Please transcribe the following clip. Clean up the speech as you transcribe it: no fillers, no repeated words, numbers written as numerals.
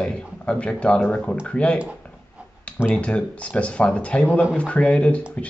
Object data record create. We need to specify the table that we've created, which